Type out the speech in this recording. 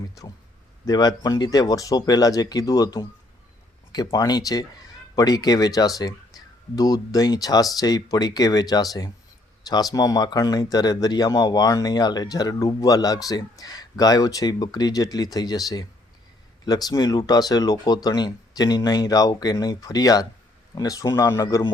મિત્રો, દેવાયત પંડિતે વર્ષો પહેલાં જે કીધું હતું કે પાણી છે પડીકે વેચાશે, દૂધ, દહીં, છાશ છે એ પડીકે વેચાશે, છાશમાં માખણ નહીં તરે, દરિયામાં વાણ નહીં હાલે, જ્યારે ડૂબવા લાગશે, ગાયો છે એ બકરી જેટલી થઈ જશે, લક્ષ્મી લૂંટાશે લોકો તણી, જેની નહીં રાવ કે નહીં ફરિયાદ, અને સુના નગર.